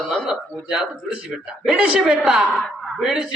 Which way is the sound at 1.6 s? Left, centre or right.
Centre.